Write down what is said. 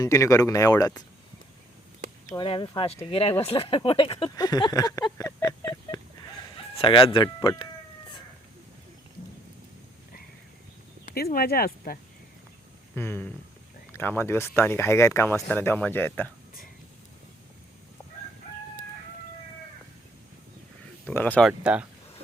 Continue करूक नाही एवढाच. थोडे आम्ही फास्ट गिरायक बसला काय वडे करू. सगळ्यात झटपट. तीच मजा असता. कामात व्यस्त आणि घाईघाईत काम असताना तेव्हा मजा येता. तुका कसं वाटता?